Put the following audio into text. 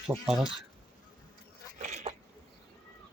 Topladık.